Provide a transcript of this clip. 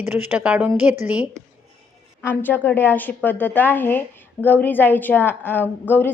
दृष्ट काढून घेतली. आमच्याकडे अशी पद्धत आहे, गौरी जाईच्या गौरी.